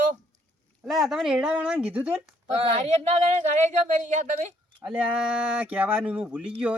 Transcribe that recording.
એટલે તમને એડા વેણવાનું કીધું તું ને? પણ ગાડી જ ના જાણે, ગાડી જો મેલી ગયા તમે. અલ્યા, કહેવાનું હું ભૂલી ગયો.